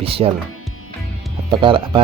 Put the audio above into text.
Official. At para